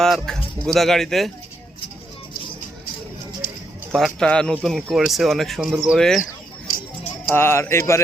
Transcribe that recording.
Park গোদাগাড়িতে পার্কটা নতুন করেছে অনেক সুন্দর করে। আর এই পারে।